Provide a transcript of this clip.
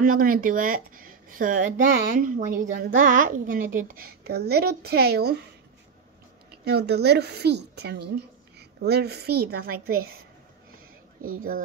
I'm not gonna do it. So then, when you've done that, you're gonna do the little tail. No, the little feet, I mean. The little feet that's like this. You go.